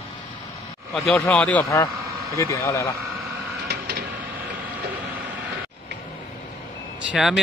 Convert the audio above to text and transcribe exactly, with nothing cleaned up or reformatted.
把吊车上这个牌也给顶下来了。前面。